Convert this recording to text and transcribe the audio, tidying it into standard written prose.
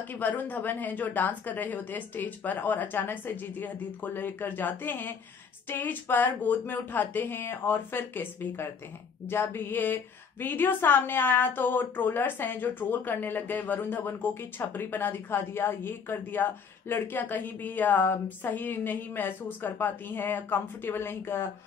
कि वरुण धवन है जो डांस कर रहे होते हैं स्टेज पर और अचानक से जीजी हदीद को लेकर जाते हैं स्टेज पर, गोद में उठाते हैं और फिर किस भी करते हैं। जब ये वीडियो सामने आया तो ट्रोलर्स हैं जो ट्रोल करने लग गए वरुण धवन को कि छपरीपना दिखा दिया, ये कर दिया, लड़कियां कहीं भी सही नहीं महसूस कर पाती हैं, कंफर्टेबल नहीं।